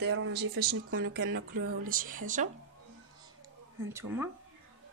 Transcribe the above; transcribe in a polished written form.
Déranger فاش نكونوا كناكلوها ولا شي حاجة. هانتوما.